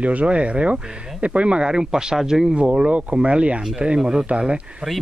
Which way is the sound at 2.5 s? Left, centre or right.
Right.